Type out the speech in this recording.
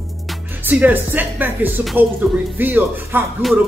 See, that setback is supposed to reveal how good of